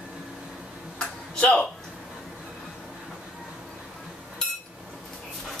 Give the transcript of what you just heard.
So.